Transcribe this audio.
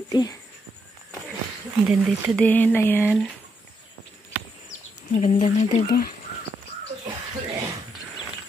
And then dito din, ayan. Ang ganda na, diba?